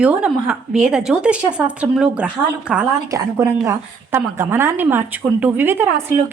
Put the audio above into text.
నమః. వేద జ్యోతిష్య శాస్త్రంలో గ్రహాలు కాలానికి అనుగుణంగా తమ గమనాన్ని మార్చుకుంటూ వివిధ రాశుల్లోకి.